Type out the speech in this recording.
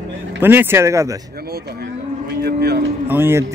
Bu neçədir qardaş? Yəni o da 17 yarım. 17.